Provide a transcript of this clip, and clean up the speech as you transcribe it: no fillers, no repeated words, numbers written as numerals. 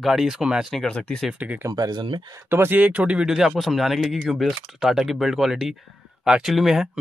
गाड़ी इसको मैच नहीं कर सकती सेफ्टी के कंपैरिजन में। तो बस ये एक छोटी वीडियो थी आपको समझाने के लिए कि क्यों टाटा की build quality actually में है।